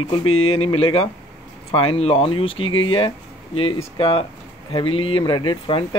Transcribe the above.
बिल्कुल भी ये नहीं मिलेगा। Fine lawn use की गई है। ये इसका heavily embroidered front.